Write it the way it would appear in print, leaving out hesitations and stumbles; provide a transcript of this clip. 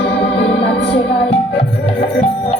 নাচছে গায়ে।